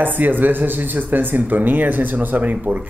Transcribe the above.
Assim, às vezes a gente está em sintonia, a gente não sabe nem porquê.